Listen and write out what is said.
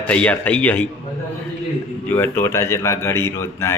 તૈયાર થઈ ગયા. જો ટોટા જેટલા ગળી રોજના.